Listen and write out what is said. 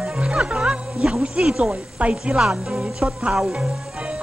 有師在，弟子難以出頭。